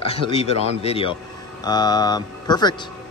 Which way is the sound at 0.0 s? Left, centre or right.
Left.